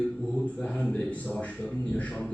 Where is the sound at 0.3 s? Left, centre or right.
Centre.